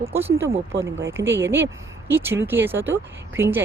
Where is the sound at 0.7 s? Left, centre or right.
Right.